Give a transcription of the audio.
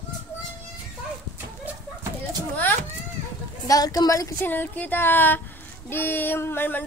Halo semua, dan kembali ke channel kita di Main.